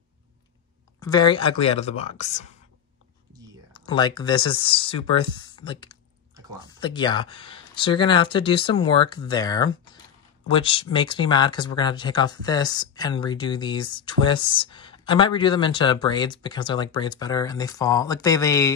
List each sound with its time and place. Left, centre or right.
0.9 s speech: centre
3.7 s speech: centre